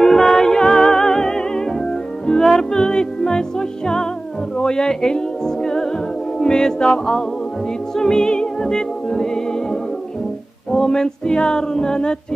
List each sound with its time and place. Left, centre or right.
0.0 s music: centre
4.6 s female singing: centre
7.9 s music: centre
10.7 s female singing: centre